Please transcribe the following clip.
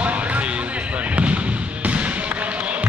Ah, sí,